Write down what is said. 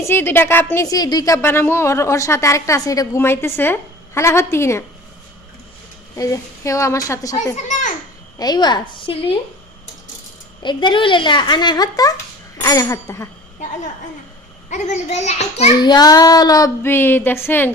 নিছি, দুইটা কাপ নিছি, দুই কাপ বানামো। ওর সাথে আরেকটা আছে, এটা ঘুমাইতেছে, হালা হত্তি না। এই যে সেও আমার সাথে সাথে। এইবা শিলি একদার ولا لا؟ انا هتا انا هتا. لا، انا بالبلعكة. ইয়া রব্বি, দেখছেন?